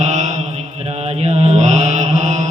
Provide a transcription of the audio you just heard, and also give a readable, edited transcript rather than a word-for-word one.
ઇન્દ્રાય. સ્વાહા.